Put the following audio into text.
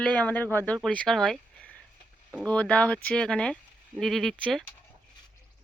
আমাদের ঘরদোর পরিষ্কার হয়। গোবর দেওয়া হচ্ছে এখানে, দিদি দিচ্ছে।